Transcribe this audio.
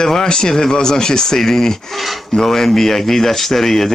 Właśnie wywodzą się z tej linii gołębi, jak widać, 4 jedynki.